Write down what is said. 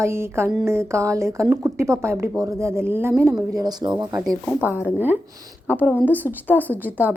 கண், கால், கண்ணு குட்டி பாப்பா எப்படி போடுறது அது எல்லாமே நம்ம வீடியோவில் ஸ்லோவாக காட்டியிருக்கோம், பாருங்கள். அப்புறம் வந்து சுஜிதா சுஜிதா.